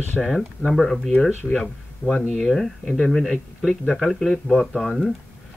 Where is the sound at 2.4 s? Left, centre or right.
Centre.